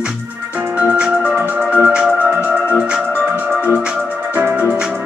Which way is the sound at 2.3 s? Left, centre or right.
Right.